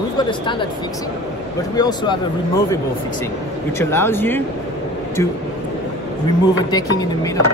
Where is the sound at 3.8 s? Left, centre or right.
Centre.